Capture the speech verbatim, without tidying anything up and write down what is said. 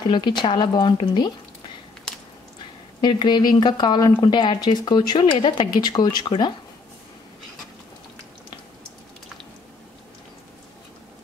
చాలా బాగుంటుంది. మీరు గ్రేవీ ఇంకా కావాలనుకుంటే యాడ్ చేసుకోవచ్చు, లేదా తగ్గించుకోవచ్చు కూడా.